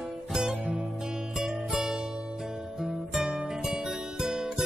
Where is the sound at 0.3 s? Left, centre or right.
Centre.